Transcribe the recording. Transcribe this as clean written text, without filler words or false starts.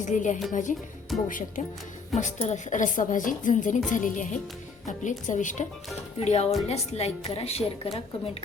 शिजलेली आहे भाजी, बघू शकता मस्त रस्सा भाजी झणझणीत झालेली आहे आपले चविष्ट. व्हिडिओ आवडल्यास लाईक करा, शेअर करा, कमेंट.